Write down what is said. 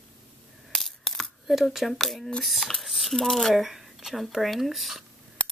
Little jump rings, smaller jump rings.